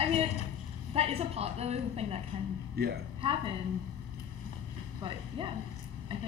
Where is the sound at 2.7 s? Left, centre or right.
Right.